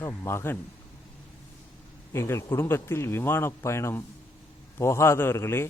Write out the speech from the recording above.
மகன். எங்கள் குடும்பத்தில் விமானப் பயணம் போகாதவர்களே.